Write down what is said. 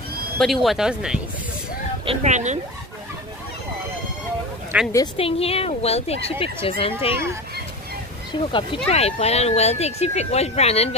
But the water was nice. And Brandon? And this thing here, well take she pictures and thing. She hook up the tripod and well take she pic. Watch Brandon.